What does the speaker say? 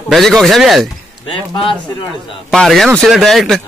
भैजी को भी आए? मैं पार सिरवाड़ी साहब। पार गया ना सीधा डायरेक्ट।